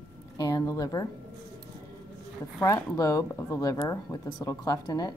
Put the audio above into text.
And the liver. The front lobe of the liver with this little cleft in it.